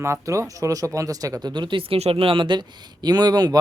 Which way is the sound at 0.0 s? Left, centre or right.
Right.